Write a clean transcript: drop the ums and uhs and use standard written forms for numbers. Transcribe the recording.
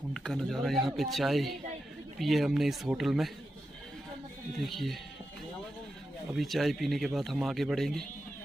कुंड का नज़ारा, यहाँ पे चाय पिए हमने इस होटल में। देखिए अभी चाय पीने के बाद हम आगे बढ़ेंगे।